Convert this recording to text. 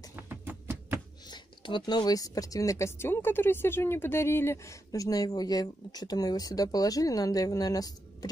Тут вот новый спортивный костюм, который Сержуне подарили. Нужно его, что-то мы его сюда положили, надо его, наверное,